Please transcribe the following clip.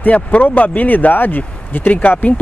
Tem a probabilidade de trincar a pintura.